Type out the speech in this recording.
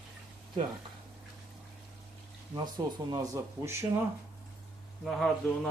Так, насос у нас запущено. Нагадую, у нас